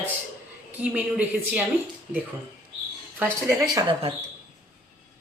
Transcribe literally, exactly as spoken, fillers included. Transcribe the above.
কি মেনু রেখেছি আমি দেখুন। ফার্স্টে দেখাই সাদা ভাত।